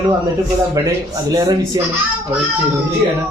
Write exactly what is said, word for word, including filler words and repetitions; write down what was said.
വന്നിട്ട് ഇപ്പോൾ ഇവിടെ അതിലേറെ ബിസിയാണ്, അവിടെ ചെയ്തുകൊണ്ടിരിക്കുകയാണ്.